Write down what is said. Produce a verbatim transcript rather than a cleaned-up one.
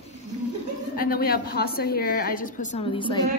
And then we have pasta here. I just put some of these like.